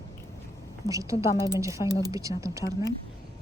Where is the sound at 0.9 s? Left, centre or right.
Centre.